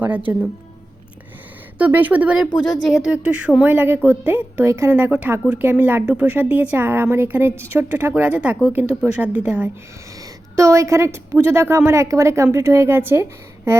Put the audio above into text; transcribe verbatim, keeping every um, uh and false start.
করার জন্য। তো বৃহস্পতিবারের পুজো যেহেতু একটু সময় লাগে করতে, তো এখানে দেখো ঠাকুরকে আমি লাড্ডু প্রসাদ দিয়েছি, আর আমার এখানে ছোট্ট ঠাকুর আছে তাকেও কিন্তু প্রসাদ দিতে হয়। তো এখানে পুজো দেখো আমার একেবারে কমপ্লিট হয়ে গেছে।